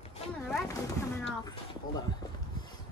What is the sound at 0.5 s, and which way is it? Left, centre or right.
Speech, centre.